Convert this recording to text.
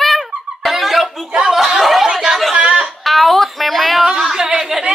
Ada yang jawab buku loh. Out, memel. Juga ya, gak ada.